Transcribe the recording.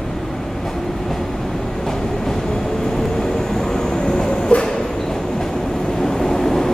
(no speech)